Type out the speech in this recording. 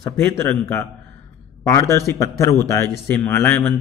सफ़ेद रंग का पारदर्शी पत्थर होता है जिससे मालाएं बनती।